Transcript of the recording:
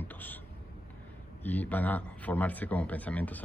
Y van a formarse como pensamientos.